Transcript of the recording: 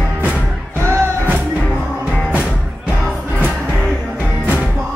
Oh, you wanna wash my hands, you.